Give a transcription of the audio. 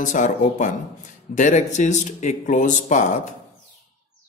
Are open, there exists a closed path.